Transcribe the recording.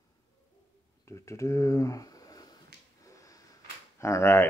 All right.